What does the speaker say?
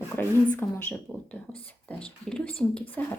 Українська може бути. Ось теж білюсінькі, все гарно.